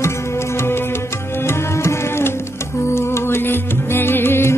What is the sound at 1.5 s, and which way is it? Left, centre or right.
Music, left.